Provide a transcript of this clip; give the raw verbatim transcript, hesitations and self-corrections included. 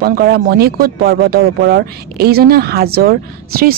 কৰা মণিকূট পৰ্বতৰ ওপৰৰ এইজনা হাজোৰ শ্ৰী।